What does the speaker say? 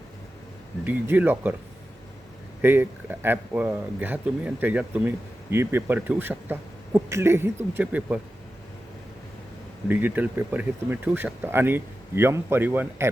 Digi locker हे एक app घ्या तुम्ही आणि त्याच्यात तुम्ही ई पेपर ठेवू शकता. कुठलेही तुमचे paper, digital paper हे तुम्ही ठेवू शकता. आणि यम परिवहन ॲप.